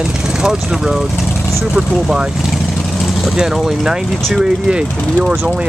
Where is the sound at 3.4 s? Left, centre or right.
Centre.